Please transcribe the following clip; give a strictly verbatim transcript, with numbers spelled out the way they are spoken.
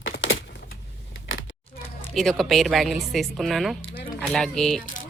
ఇది ఒక పేర్ బ్యాంగిల్స్ తీసుకున్నాను. అలాగే.